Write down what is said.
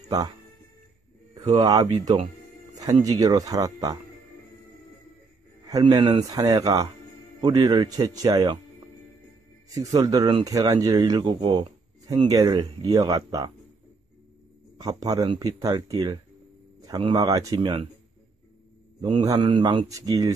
그 아비도 산지기로 살았다. 할매는 산에 가 뿌리를 채취하여 식솔들은 개간지를 일구고 생계를 이어갔다. 가파른 비탈길, 장마가 지면 농사는 망치기.